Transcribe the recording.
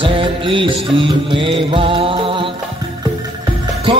Istimewa.